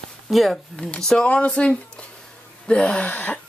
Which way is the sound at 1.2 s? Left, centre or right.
Left.